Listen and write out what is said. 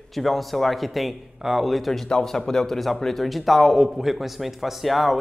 tiver um celular que tem o leitor digital, você vai poder autorizar por leitor digital ou por reconhecimento facial.